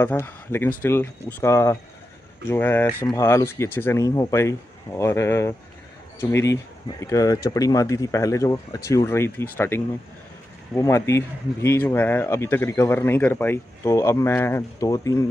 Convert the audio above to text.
था, लेकिन स्टिल उसका जो है संभाल उसकी अच्छे से नहीं हो पाई। और जो मेरी एक चपड़ी मादी थी पहले जो अच्छी उड़ रही थी स्टार्टिंग में, वो मादी भी जो है अभी तक रिकवर नहीं कर पाई। तो अब मैं 2-3